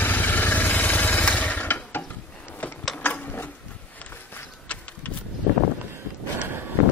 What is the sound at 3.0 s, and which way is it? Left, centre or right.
Sewing machine, left.